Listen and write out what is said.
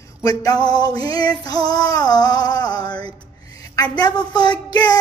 With all his heart. I never forget.